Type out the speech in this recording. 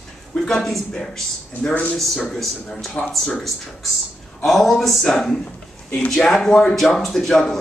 We've got these bears, and they're in this circus, and they're taught circus tricks. All of a sudden, a jaguar jumped the juggler.